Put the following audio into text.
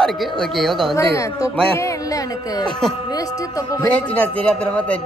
இருக்கு. ஓகே, யோகா வந்து தொப்பையே இல்ல எனக்கு. வேஸ்ட் தொப்பை. வேஸ்ட் நான் தெரியாதனமா.